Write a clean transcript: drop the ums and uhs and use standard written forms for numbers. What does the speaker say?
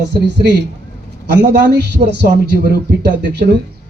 ಶ್ರೀ ಶ್ರೀ ಅನ್ನದಾನೇಶ್ವರ ಸ್ವಾಮೀಜಿಯವರು ಪೀಠಾಧ್ಯಕ್ಷರು.